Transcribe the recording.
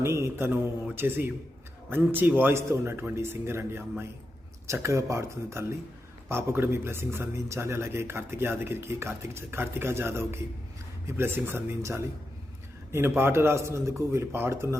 తను వచ్చేసి మంచి వాయిస్తో ఉన్నటువంటి సింగర్ అండి. అమ్మాయి చక్కగా పాడుతుంది తల్లి. పాప కూడా మీ బ్లెస్సింగ్స్ అందించాలి. అలాగే కార్తిక్ యాదగిరికి, కార్తికా జాదవ్కి మీ బ్లెస్సింగ్స్ అందించాలి. నేను పాట రాస్తున్నందుకు, వీళ్ళు పాడుతున్న.